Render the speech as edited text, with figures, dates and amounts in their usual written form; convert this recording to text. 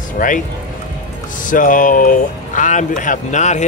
Right? So I have not hit.